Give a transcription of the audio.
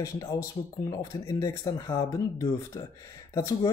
Auswirkungen auf den Index dann haben dürfte. Dazu gehört